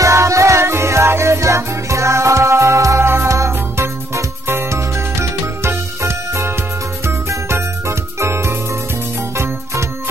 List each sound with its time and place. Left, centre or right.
0.0 s music: right